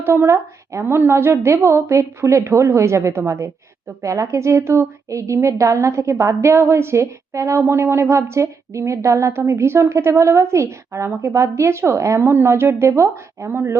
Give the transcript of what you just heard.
তোমরা, এমন নজর দেবো পেট ফুলে ঢোল হয়ে যাবে তোমাদের। তো প্যালাকে যেহেতু এই ডিমের ডালনা থেকে বাদ দেওয়া হয়েছে, প্যালাও মনে মনে ভাবছে ডিমের ডালনা তো আমি ভীষণ খেতে ভালোবাসি, আর আমাকে বাদ দিয়েছো, এমন নজর দেবো, এমন।